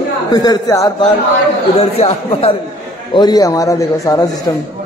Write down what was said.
उधर से आर पार, उधर से आर पार। और ये हमारा देखो सारा सिस्टम।